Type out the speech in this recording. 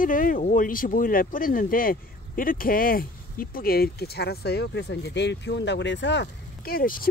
깨를 5월 25일 날 뿌렸는데 이렇게 이쁘게 이렇게 자랐어요. 그래서 이제 내일 비 온다고 그래서 깨를.